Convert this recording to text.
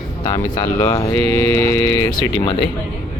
तर आम्ही चाललो आहे सिटीमध्ये.